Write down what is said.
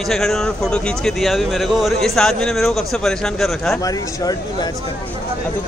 पीछे खड़े उन्होंने फोटो खींच के दिया भी मेरे को, और इस आदमी ने मेरे को कब से परेशान कर रखा है। हमारी शर्ट भी मैच करती है। हाँ, तो।